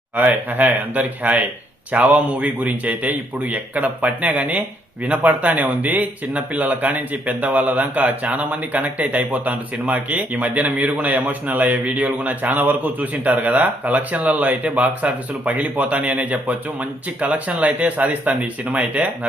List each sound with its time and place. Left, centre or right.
0.2 s speech: right